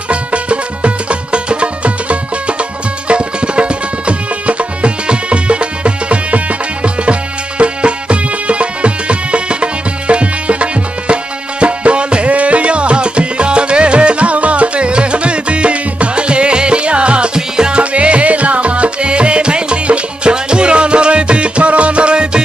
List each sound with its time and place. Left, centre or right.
0.1 s music: right